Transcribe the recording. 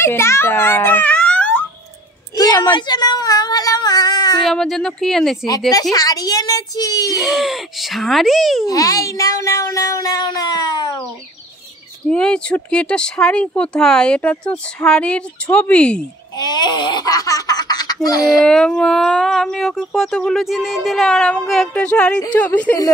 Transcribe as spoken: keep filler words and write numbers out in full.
পেনটা। তুই আমার তুই আমার জন্য কি এনেছিস দেখি? শাড়ি এনেছি। শাড়ি? হ্যাঁ, নাও নাও নাও নাও নাও। এই ছুটকি, এটা শাড়ি কোথায়? এটা তো শাড়ির ছবি। এ মা, আমি ওকে কতগুলো জিনিস দিলাম আর আমাকে একটা শাড়ির ছবি দিল।